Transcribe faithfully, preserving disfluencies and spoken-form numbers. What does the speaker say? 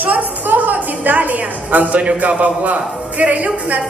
Шорсткого Віталія, Антонюка Павла, Кирилюк.